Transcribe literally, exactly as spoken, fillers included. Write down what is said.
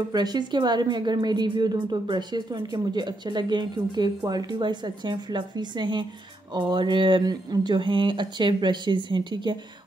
Brushes के बारे में अगर मैं रिव्यू दूँ तो ब्रशेज़ तो इनके मुझे अच्छे लगे हैं क्योंकि क्वालिटी वाइज अच्छे हैं, फ्लफ़ी से हैं और जो हैं अच्छे ब्रशेज़ हैं, ठीक है।